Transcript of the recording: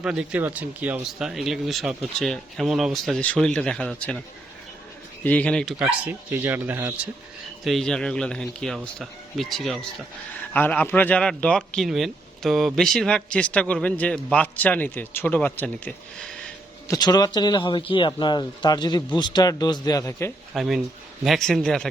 আপনারা দেখতে পাচ্ছেন কি অবস্থা। এগুলো কিন্তু সব হচ্ছে এমন অবস্থা যে শরীরটা দেখা যাচ্ছে না। এই যে এখানে একটু কাটছি, তো এই জায়গাটা দেখা যাচ্ছে। তো এই জায়গাগুলো দেখেন কি অবস্থা, বিচ্ছিরি অবস্থা। আর আপনারা যারা ডগ কিনবেন তো বেশিরভাগ চেষ্টা করবেন যে বাচ্চা নিতে, ছোট বাচ্চা নিতে। তো ছোট বাচ্চা নিলে হবে কি, আপনার তার যদি বুস্টার ডোজ দেওয়া থাকে, I mean vaccine দেওয়া থাকে।